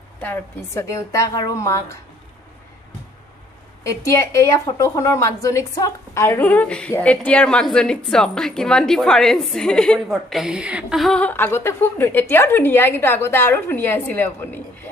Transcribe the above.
তাৰপিছত দেউতাক আৰু মাক। এতিয়া এয়া ফটোখনৰ মাকজনীক চাওক আৰু এতিয়াৰ মাকজনীক চাওক, কিমান ডিফাৰেঞ্চ। পৰিৱৰ্তন। আগতে খুব, এতিয়াও ধুনীয়া, কিন্তু আগতে আৰু ধুনীয়া আছিলে আপুনি।